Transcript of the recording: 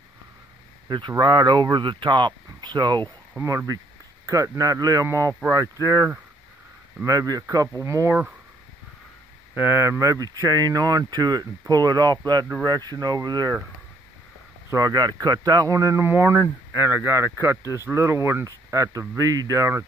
It's right over the top. So I'm going to be cutting that limb off right there. Maybe a couple more. And maybe chain on to it and pull it off that direction over there. So I got to cut that one in the morning, and I got to cut this little one at the V down at